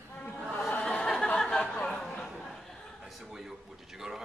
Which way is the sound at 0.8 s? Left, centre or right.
Centre.